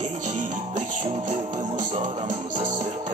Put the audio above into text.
Речи и причудливым узором засверкали.